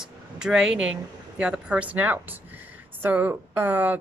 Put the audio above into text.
draining the other person out. So